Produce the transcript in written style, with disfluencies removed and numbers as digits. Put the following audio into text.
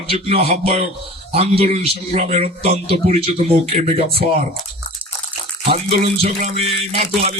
যুগ্ম আহ্বায়ক, আন্দোলন সংগ্রামের অত্যন্ত পরিচিত মুখ এম এ গাফফার। আন্দোলন সংগ্রামে এই মাতুয়াইল।